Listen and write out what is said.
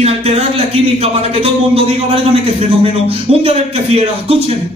Sin alterar la química para que todo el mundo diga, válgame qué fenómeno, un día del que fiera, escuchen.